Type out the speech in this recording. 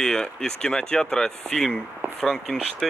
Из кинотеатра фильм «Франкенштейн».